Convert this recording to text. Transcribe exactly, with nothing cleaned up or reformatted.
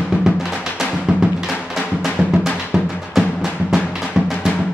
(no speech)